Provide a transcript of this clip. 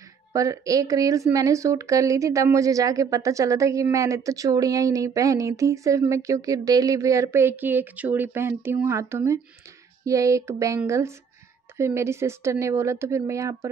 पर एक रील्स मैंने शूट कर ली थी, तब मुझे जाके पता चला था कि मैंने तो चूड़ियाँ ही नहीं पहनी थी। सिर्फ मैं क्योंकि डेली वेयर पे एक ही एक चूड़ी पहनती हूँ हाथों में या एक बैंगल्स। तो फिर मेरी सिस्टर ने बोला, तो फिर मैं यहाँ पर।